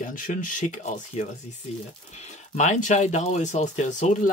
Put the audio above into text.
Ganz schön schick aus hier, was ich sehe. Mein Chai Dao ist aus der Sodala.